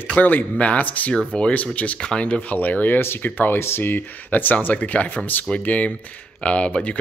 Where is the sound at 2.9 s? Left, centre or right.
Left.